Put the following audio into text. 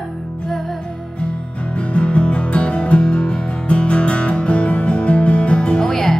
Oh yeah.